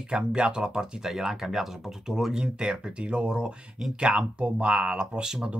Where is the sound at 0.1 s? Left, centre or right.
Centre.